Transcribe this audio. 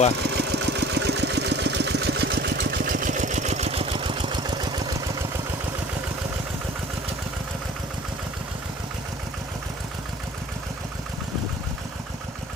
(no speech)